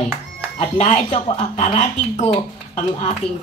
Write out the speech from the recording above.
At naito ko, karatig ko ang aking